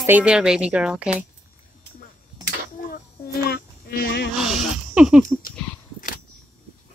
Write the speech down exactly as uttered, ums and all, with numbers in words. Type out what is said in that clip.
Stay there, baby girl, okay?